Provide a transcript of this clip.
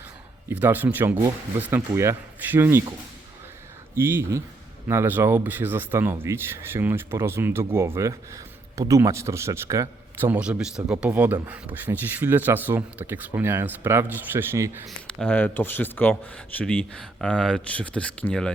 I w dalszym ciągu występuje w silniku. I należałoby się zastanowić, sięgnąć po rozum do głowy, podumać troszeczkę, co może być tego powodem. Poświęcić chwilę czasu, tak jak wspomniałem, sprawdzić wcześniej to wszystko, czyli czy wtryski nie leje.